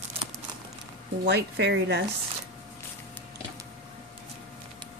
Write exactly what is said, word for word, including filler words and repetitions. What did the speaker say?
White fairy dust.